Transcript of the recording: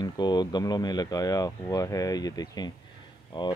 इनको गमलों में लगाया हुआ है, ये देखें। और।